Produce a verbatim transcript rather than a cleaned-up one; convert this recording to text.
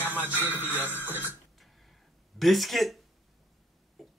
Biscuit.